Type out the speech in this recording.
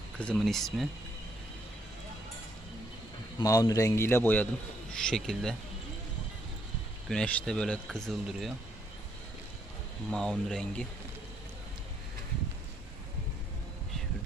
Kızımın ismi. Maun rengiyle boyadım. Şu şekilde. Güneşte böyle kızıl duruyor. Maun rengi. Şurada.